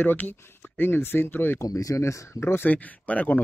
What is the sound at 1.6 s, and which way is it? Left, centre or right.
Speech, left.